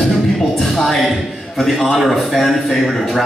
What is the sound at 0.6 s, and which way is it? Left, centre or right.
A man's voice, centre.